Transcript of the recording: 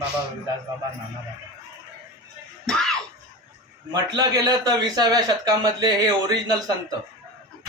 बाबा, रविदास बाबा, नाना बाबा. म्हटलं गेलं तर 20व्या शतकामधले हे ओरिजिनल संत.